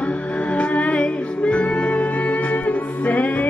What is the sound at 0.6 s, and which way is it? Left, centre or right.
Music, left.